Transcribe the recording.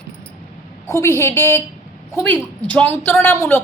খুবই হেডেক, খুবই যন্ত্রণামূলক।